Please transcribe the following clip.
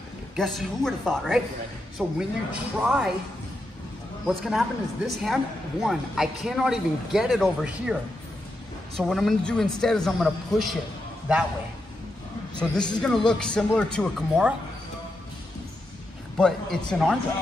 Guess who would have thought, right? So when you try, what's going to happen is this hand, one, I cannot even get it over here. So what I'm going to do instead is I'm going to push it that way. So this is going to look similar to a Kimura, but it's an arm drag.